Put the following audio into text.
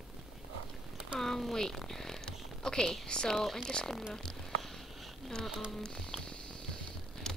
Wait. Okay, so I'm just gonna.